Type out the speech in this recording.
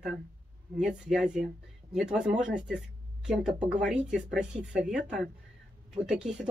Нет связи, нет возможности с кем-то поговорить и спросить совета. Вот такие ситуации.